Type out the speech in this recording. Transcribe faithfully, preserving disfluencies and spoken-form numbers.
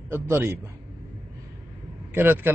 الضريبة. كده.